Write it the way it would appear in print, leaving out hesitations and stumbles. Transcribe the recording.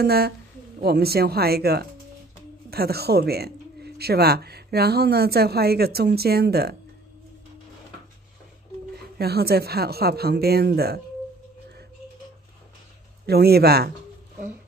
呢，我们先画一个它的后边，是吧？然后呢，再画一个中间的，然后再画画旁边的，容易吧？嗯。